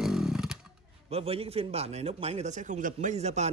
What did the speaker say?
Với những phiên bản này nóc máy người ta sẽ không dập Made in Japan.